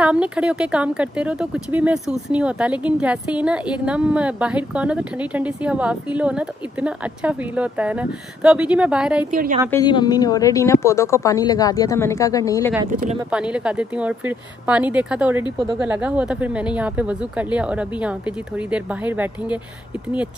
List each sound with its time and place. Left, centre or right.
0.0 s speech: centre
9.3 s a woman's voice: right
9.7 s a woman's voice: centre
12.9 s a woman's voice: right
13.3 s speech: centre